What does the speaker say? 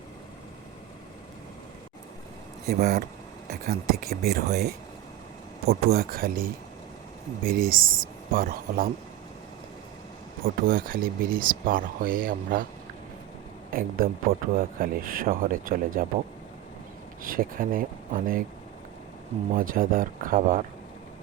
এবার এখান থেকে বের হয়ে পটুয়াখালী ব্রিজ পার হলাম। পটুয়াখালী ব্রিজ পার হয়ে আমরা একদম পটুয়াখালী শহরে চলে যাব। সেখানে অনেক মজাদার খাবার।